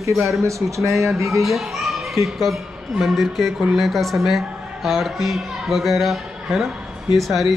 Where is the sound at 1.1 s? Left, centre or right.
Right.